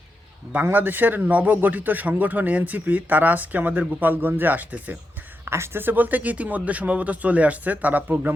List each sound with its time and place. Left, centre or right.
0.5 s a man's voice: right
5.5 s a man's voice: right